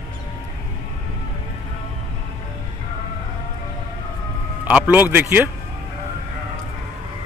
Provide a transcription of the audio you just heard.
आप लोग देखिए।